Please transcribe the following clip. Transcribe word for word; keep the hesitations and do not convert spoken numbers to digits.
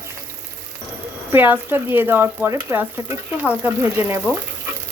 পেঁয়াজটা দিয়ে দেওয়ার পরে পেঁয়াজটাকে একটু হালকা ভেজে নেব।